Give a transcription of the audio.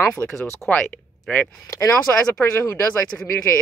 Conflict because it was quiet, right? And also, as a person who does like to communicate,